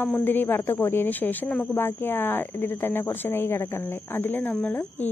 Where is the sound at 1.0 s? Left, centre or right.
Left.